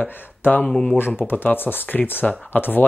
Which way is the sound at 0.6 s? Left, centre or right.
Centre.